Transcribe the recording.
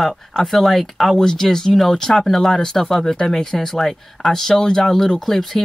I feel like I was just, you know, chopping a lot of stuff up, if that makes sense. Like, I showed y'all little clips here.